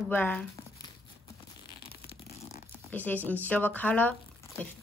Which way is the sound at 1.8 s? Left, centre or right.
Left.